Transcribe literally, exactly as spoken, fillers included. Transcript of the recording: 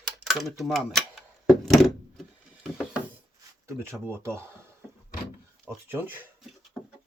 Co my tu mamy? Tu by trzeba było to odciąć.